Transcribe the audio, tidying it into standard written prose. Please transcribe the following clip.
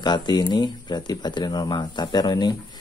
Mendekati ini berarti baterai normal. Tapi kalau ini